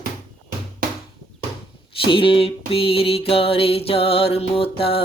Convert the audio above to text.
শিল্পীর ঘরে জন্ম।